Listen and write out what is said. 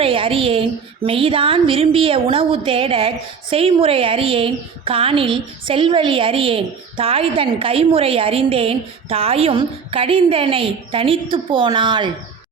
அறியேன் மெய்தான் விரும்பிய உணவு தேடச் செய்முறை அறியேன் காணில் செல்வழி அறியேன் தாய்தன் கைமுறை அறிந்தேன் தாயும் கடிந்தெனைத் தனித்துப் போனாள்.